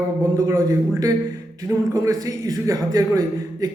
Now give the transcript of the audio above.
বন্ধ করা হয়েছে। উল্টে তৃণমূল কংগ্রেস সেই ইস্যুকে হাতিয়ার করে যে।